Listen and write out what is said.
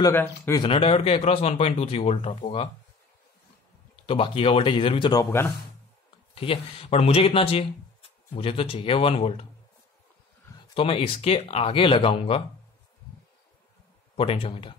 लगाया? क्योंकि Jenner diode के across 1.23 volt drop होगा तो बाकी का वोल्टेज इधर भी तो ड्रॉप होगा ना, ठीक है। बट मुझे कितना चाहिए? मुझे तो चाहिए 1 वोल्ट, तो मैं इसके आगे लगाऊंगा पोटेंशियोमीटर।